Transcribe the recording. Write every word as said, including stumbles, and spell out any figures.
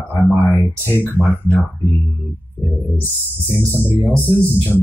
My take might not be is the same as somebody else's in terms.